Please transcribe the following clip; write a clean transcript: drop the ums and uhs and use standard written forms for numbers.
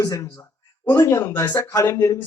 Gözlerimiz var. Onun yanındaysa kalemlerimiz.